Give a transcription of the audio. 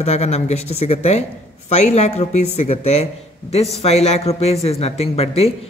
ಮಾಡಿದಾಗ ನಮ್ಗೆ ಎಷ್ಟು ಸಿಗುತ್ತೆ? 5 ಲ್ಯಾಕ್ ರುಪೀಸ್ ಸಿಗುತ್ತೆ. This 5 lakh rupees is nothing but the